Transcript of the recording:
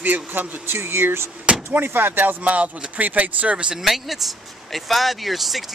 Vehicle comes with 2 years, 25,000 miles worth of prepaid service and maintenance, a 5-year, 60.